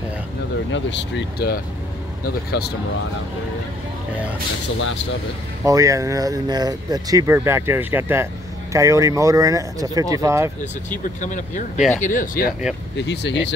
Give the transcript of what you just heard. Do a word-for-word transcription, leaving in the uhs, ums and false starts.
Yeah. Another another street, uh, another custom rod out there. Yeah. That's the last of it. Oh yeah, and the, and the, the T-Bird back there's got that Coyote motor in it. It's a fifty-five. Oh, is the T-Bird coming up here? Yeah. I think it is. Yeah. Yeah, yep. He's a, he's.